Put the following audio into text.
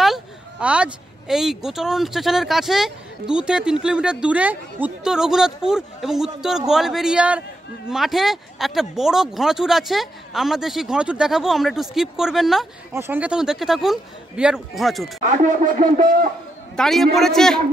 আজ এই গোচরণ স্টেশনের কাছে 2 থেকে 3 কিলোমিটার দূরে উত্তর রঘুনাথপুর এবং উত্তর গোয়ালবেড়িয়ার মাঠে একটা বড় ঘোড়াছুট আছে। আমাদের সেই ঘোড়াছুট দেখাবো, আমরা একটু স্কিপ করবেন না, আমার সঙ্গে থাকুন, দেখতে থাকুন। বিরাট ঘোড়াছুট দাঁড়িয়ে পড়েছে।